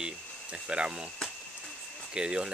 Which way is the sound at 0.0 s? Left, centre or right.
Right.